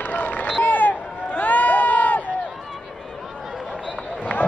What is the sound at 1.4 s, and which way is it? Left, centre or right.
Crowd, left.